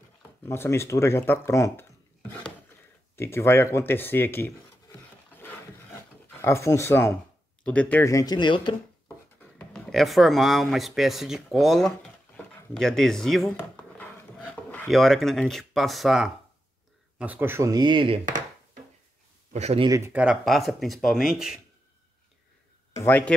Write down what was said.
Nossa mistura já está pronta. O que que vai acontecer aqui? A função do detergente neutro é formar uma espécie de cola, de adesivo, e a hora que a gente passar nas cochonilhas, cochonilha de carapaça principalmente, vai quebrar.